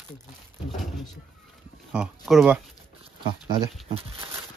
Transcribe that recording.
好，够了吧？好，拿着，嗯。